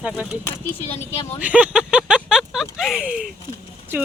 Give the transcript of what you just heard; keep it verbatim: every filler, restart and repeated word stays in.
কিছু জানি কেমন।